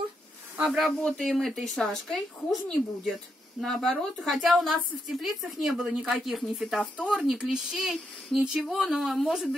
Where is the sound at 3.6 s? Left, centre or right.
Centre.